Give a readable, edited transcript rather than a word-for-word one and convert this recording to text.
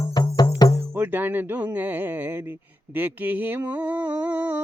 ओ डाण डुंगरी देखी हिमू।